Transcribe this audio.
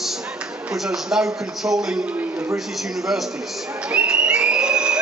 Which is now controlling the British universities.